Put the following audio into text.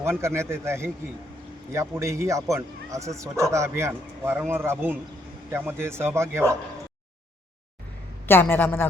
आवाहन करण्यात येत आहे की यापुढेही आपण असंच स्वच्छता अभियान वारंवार राबवून त्यामध्ये सहभाग घ्यावा. कॅमेरामन.